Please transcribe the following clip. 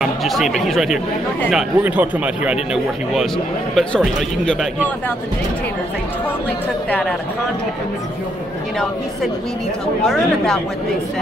I'm just seeing, but he's right here. No, we're going to talk to him out here. I didn't know where he was. But sorry, you can go back. Well, about the dictators, I totally took that out of context. You know, he said we need to learn about what they said.